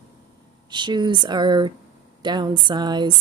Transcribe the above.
Shoes are downsized.